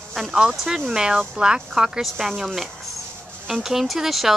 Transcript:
an altered male black Cocker Spaniel mix, and came to the show